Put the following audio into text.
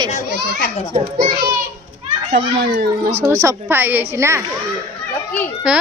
ସବୁ ସଫା ହେଇଯାଇଛି ନା? ହଁ।